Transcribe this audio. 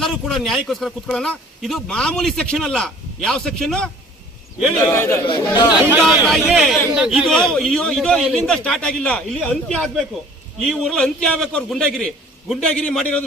ಎಲ್ಲರೂ ಕೂಡ ನ್ಯಾಯಕ್ಕೋಸ್ಕರ ಕುತ್ಕೊಳ್ಳೋಣ. ಇದು ಮಾಮೂಲಿ ಸೆಕ್ಷನ್ ಅಲ್ಲ. ಯಾವ ಸೆಕ್ಷನ್ ಹೇಳಿ? ಗೂಂಡಾ ಕಾಯ್ದೆ. ಇದು ಇಲ್ಲಿಂದ ಸ್ಟಾರ್ಟ್ ಆಗಿಲ್ಲ, ಇಲ್ಲಿ ಅಂತ್ಯ ಆಗ್ಬೇಕು. ಈ ಊರಲ್ಲಿ ಅಂತ್ಯ ಆಗ್ಬೇಕು. ಅವ್ರು ಗುಂಡಾಗಿರಿ ಮಾಡಿರೋದು.